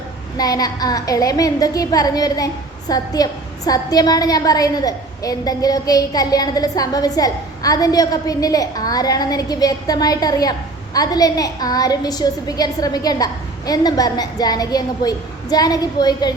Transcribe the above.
നയന, ആ ഇളയമ്മ എന്തൊക്കെയാ പറഞ്ഞു വരുന്നേ? സത്യമാണ് ഞാൻ പറയുന്നത്. എന്തെങ്കിലുമൊക്കെ ഈ കല്യാണത്തിൽ സംഭവിച്ചാൽ അതിന്റെയൊക്കെ പിന്നിൽ ആരാണെന്ന് എനിക്ക് വ്യക്തമായിട്ടറിയാം. അതിലെന്നെ ആരും വിശ്വസിപ്പിക്കാൻ ശ്രമിക്കണ്ട എന്നും പറഞ്ഞ് ജാനകി അങ്ങ് പോയി. ജാനകി പോയി കഴിഞ്ഞ.